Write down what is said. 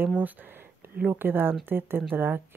Lo quedante tendrá.